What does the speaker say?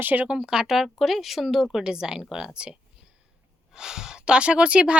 সেরকম কাটওয়ার্ক করে সুন্দর করে ডিজাইন করা আছে। তো আশা করছি।